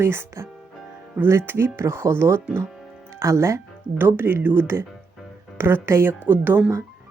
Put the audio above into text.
В Литві прохолодно, але добрі люди. Проте, як удома.